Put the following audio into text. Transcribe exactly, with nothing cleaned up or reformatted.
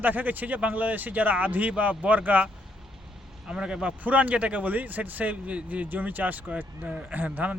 দেখা গেছে যে বাংলাদেশে যারা আধি বা বর্গা আমরা বা ফুরান যেটাকে বলি, সে সে জমি চাষ করে, ধান।